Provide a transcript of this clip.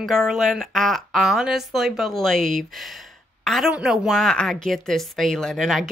Girling, I honestly believe, I don't know why I get this feeling, and I